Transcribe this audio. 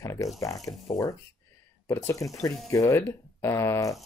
Kind of goes back and forth, but it's looking pretty good.